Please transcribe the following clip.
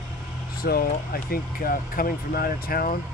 So I think coming from out of town,